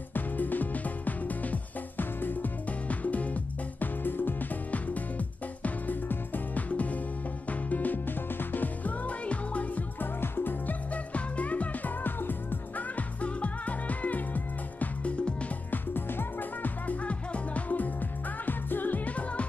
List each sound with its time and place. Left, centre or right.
0.1 s music: left
3.8 s music: left
5.6 s music: left
10.2 s music: left
10.7 s music: left